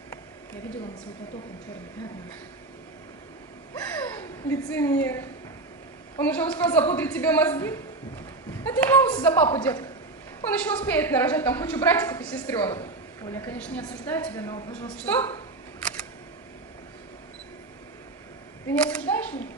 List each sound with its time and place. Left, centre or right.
4.5 s a woman's voice: centre
18.7 s single-lens reflex camera: centre